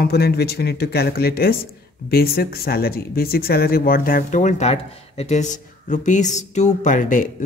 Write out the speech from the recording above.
Component which we need to calculate is basic salary. Basic salary, what they have told that it is rupees 2 per day.